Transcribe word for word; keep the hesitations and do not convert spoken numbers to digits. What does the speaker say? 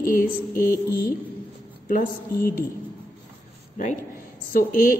Is A E plus E D, right? So A.